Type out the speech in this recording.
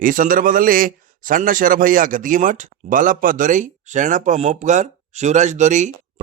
ಈ ಸಂದರ್ಭದಲ್ಲಿ ಸಣ್ಣ ಶರಭಯ್ಯ ಗದ್ಗಿಮಠ್, ಬಾಲಪ್ಪ ದೊರೈ, ಶರಣಪ್ಪ ಮೋಪ್ಗಾರ್, ಶಿವರಾಜ್ ದೊರಿ.